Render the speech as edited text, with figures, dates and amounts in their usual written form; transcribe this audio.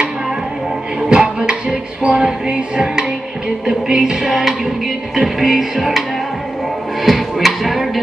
All the chicks want a piece of me. Get the piece of you, get the piece of love. Reserved.